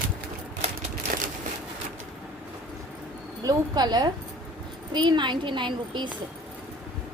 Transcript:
Blue colour, 399 rupees.